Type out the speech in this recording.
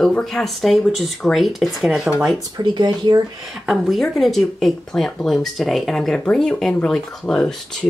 Overcast day, which is great. The light's pretty good here. We are gonna do eggplant blooms today, and I'm gonna bring you in really close to